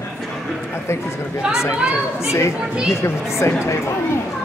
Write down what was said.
I think he's going to be at the same table. See? He's going to be at the same table.